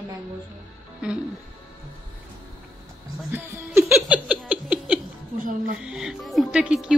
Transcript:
মুখটা কি।